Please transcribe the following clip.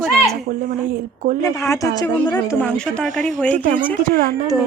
রান্না করলে মানে হেল্প করলে ভাত হচ্ছে বন্ধুরা, তো মাংস তরকারি হয়ে গিয়েছে। তেমন কিছু রান্না। তো।